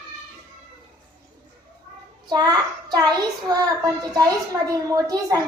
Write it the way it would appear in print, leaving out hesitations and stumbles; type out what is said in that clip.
40 व 45 मधील मोठी संख्या.